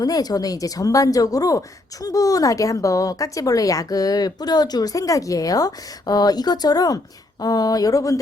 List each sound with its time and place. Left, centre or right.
0.0 s speech: left